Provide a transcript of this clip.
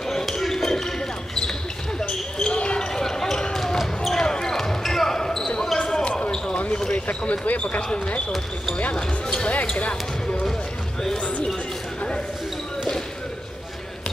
On mi w ogóle tak komentuje po każdym meczu, właśnie opowiada, co jak gra i w ogóle to jest z nim. Ale...